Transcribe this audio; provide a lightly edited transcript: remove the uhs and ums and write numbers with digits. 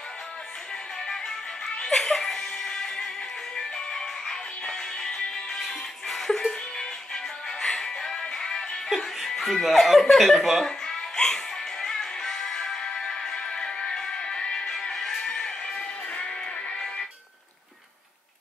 Kuna am kei ba.